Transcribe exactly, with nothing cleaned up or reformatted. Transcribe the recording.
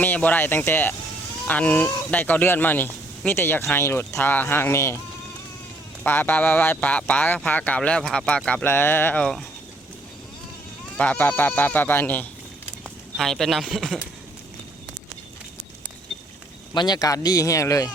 แม่บ่ได้ตั้งแต่ อันได้เก้าเดือนมานี่ มีแต่อยากให้โลดทาห่างแม่ ปาปาปาปาปาปาพากลับแล้วพาปากลับแล้ว ปาปาปาปาปาปานี่ หายไปนำ บรรยากาศดีแฮงเลย